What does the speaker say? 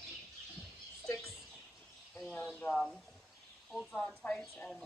Sticks and holds on tight and